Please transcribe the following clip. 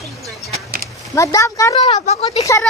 Madam, karon, hapa ko ti karon.